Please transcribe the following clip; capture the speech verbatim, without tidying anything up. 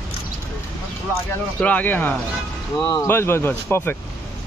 थोड़ा आगे, हाँ। हाँ। बस बस बस, परफेक्ट।